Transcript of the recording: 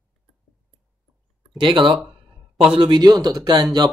Okey, kalau pause dulu video untuk tekan jawapan.